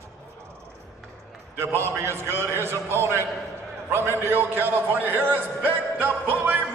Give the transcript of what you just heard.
Dibombe is good. His opponent from Indio, California. Here is Big the Bully.